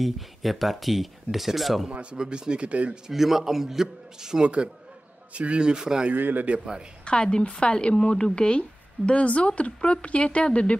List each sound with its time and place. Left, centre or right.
0.0 s speech: centre
1.9 s speech: right
3.1 s a man's voice: centre
5.3 s a man's voice: right
6.1 s a man's voice: right
6.4 s a man's voice: centre
7.1 s a woman's voice: centre